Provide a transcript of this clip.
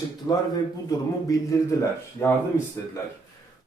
Çıktılar ve bu durumu bildirdiler, yardım istediler.